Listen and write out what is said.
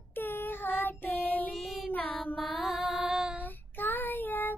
के हथेली नमा। काय।